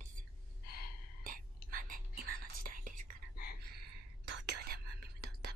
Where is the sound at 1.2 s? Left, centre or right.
Right.